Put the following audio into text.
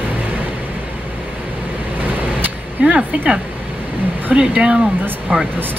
Yeah, I think I put it down on this part this